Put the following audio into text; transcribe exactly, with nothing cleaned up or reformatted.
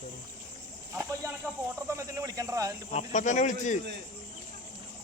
അപ്പൊ ഈ അനക്ക ഫോട്ടോ സമയത്ത് വിളിക്കണ്ടാ. അപ്പൊ തന്നെ വിളിച്ച്.